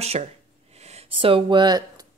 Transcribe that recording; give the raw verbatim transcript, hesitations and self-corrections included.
Pressure. So what